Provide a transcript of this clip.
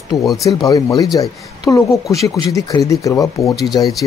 Wholesale ભાવે મળી જાય તો લોકો ખુશી ખુશીથી ખરીદી કરવા પહોંચી જાય છે.